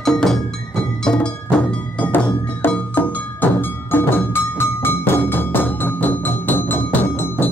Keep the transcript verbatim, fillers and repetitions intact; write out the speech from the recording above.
(no speech)